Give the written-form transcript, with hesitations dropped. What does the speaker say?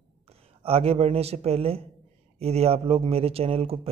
आगे बढ़ने से पहले यदि आप लोग मेरे चैनल को।